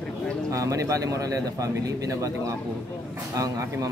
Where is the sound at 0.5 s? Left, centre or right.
Right.